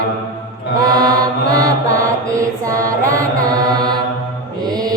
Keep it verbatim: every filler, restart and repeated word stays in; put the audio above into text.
กามปฏิสารนา มิ